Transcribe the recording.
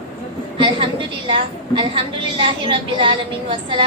அல்ஹம்துலில்லாஹ், அல்ஹம்துலில்லாஹி ரப்பில் ஆலமீன். வஸ்ஸலாத்து.